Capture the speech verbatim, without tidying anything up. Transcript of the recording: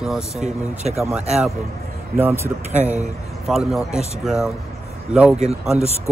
You know what I'm saying? Check out my album, Numb to the Pain. Follow me on Instagram, Logan underscore.